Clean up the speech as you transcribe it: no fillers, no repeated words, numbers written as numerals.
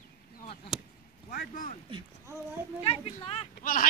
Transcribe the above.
White ball.